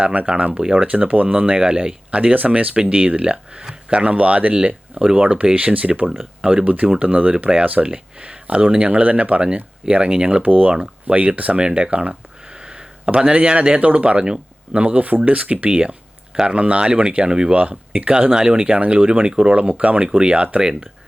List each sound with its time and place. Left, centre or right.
0.0 s speech: right
0.5 s speech: right
6.4 s speech: centre
6.7 s speech: right
8.9 s speech: right
13.3 s speech: right
16.3 s speech: centre
16.6 s speech: right
17.5 s speech: right
18.7 s speech: right
20.6 s speech: right